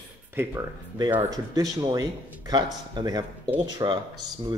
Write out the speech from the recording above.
paper. They are traditionally cut and they have ultra smooth.